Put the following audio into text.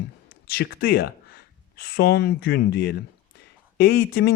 Çıktı ya. Son gün diyelim. Eğitimin.